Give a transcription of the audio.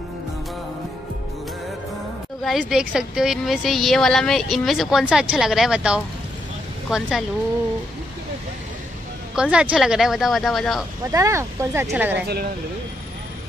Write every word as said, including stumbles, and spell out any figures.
तो गाइस देख सकते हो इनमें से ये वाला, मैं इनमें से कौन सा अच्छा लग रहा है बताओ, कौन सा लूँ, कौन सा अच्छा लग रहा है बताओ बताओ बताओ बता ना कौन सा अच्छा लग रहा है।